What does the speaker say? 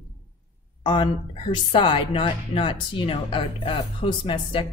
On her side, not you know, a post-mastectomy.